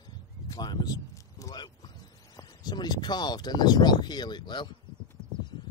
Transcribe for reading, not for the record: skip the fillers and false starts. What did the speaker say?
Climbers below. Somebody's carved in this rock here, look, Lil.